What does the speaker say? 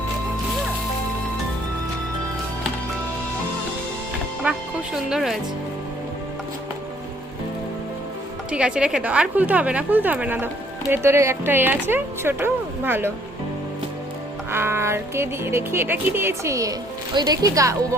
বাহ, খুব সুন্দর হয়েছে। ঠিক আছে, রেখে দাও, আর খুলতে হবে না, খুলতে হবে না, দাও। ভেতরে একটা এ আছে ছোট, ভালো। আর কে দেখি এটা কি দিয়েছি? ওই দেখি।